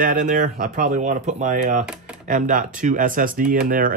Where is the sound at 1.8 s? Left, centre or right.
Centre.